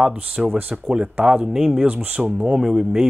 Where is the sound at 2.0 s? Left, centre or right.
Right.